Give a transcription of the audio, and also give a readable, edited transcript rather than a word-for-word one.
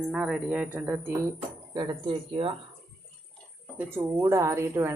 എണ്ണ റെഡിയായിട്ടുണ്ട്. തീ കെടുത്തി വയ്ക്കുക. ഇത് ചൂടാറിയിട്ട് വേണം.